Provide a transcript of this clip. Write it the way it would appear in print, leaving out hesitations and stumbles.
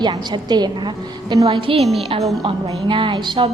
อย่างชัดเจนนะคะ เป็นวัยที่มีอารมณ์อ่อนไหวง่าย ชอบ